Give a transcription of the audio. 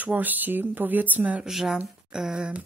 Przyszłości powiedzmy, że